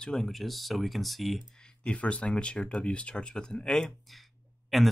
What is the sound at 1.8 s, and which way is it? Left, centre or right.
Speech, centre.